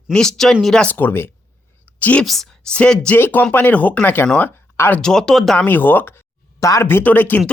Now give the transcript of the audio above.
নিশ্চয় নিরাশ করবে। চিপস সে যেই কোম্পানির হোক না কেন আর যত দামি হোক, তার ভেতরে কিন্তু।